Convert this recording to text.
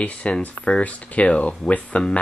Jason's first kill with the